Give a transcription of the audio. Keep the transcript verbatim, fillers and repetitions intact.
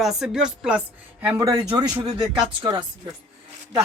আছে viewers, plus embroidery জরি সুতো দিয়ে কাজ করা আছে ভিউয়ার্স। এটা।